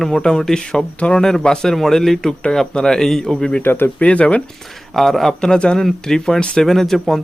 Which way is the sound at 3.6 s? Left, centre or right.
Left.